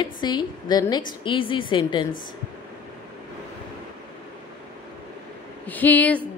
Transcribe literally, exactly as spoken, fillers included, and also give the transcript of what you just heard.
Let's see the next easy sentence. He is.